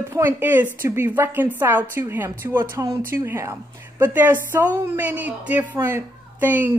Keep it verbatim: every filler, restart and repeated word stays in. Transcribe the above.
Point is to be reconciled to him, to atone to him. But there's so many different things.